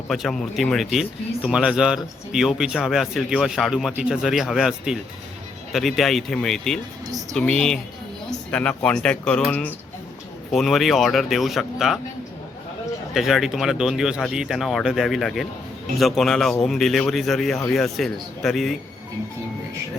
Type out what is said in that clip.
बाप्पाच्या मूर्ती मिळतील. तुम्हाला जर POPच्या हव्या असतील किंवा शाडू मातीच्या जरी हव्या असतील तरी त्या इथे मिळतील. तुम्ही त्यांना कॉन्टॅक्ट करून फोनवरही ऑर्डर देऊ शकता. त्याच्यासाठी तुम्हाला 2 दिवस आधी त्यांना ऑर्डर द्यावी लागेल. जर कोणाला होम डिलेवरी जरी हवी असेल तरी.